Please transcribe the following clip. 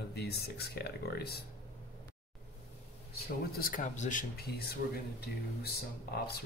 Of these six categories. So with this composition piece, we're going to do some observations.